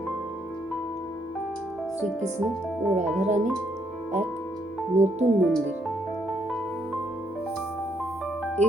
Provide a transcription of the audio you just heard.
শ্রীকৃষ্ণ ও রাধারানীর এক নতুন মন্দির। এই।